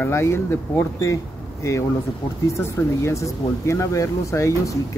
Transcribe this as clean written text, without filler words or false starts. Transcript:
Ojalá y el deporte o los deportistas fresnillenses volteen a verlos a ellos y que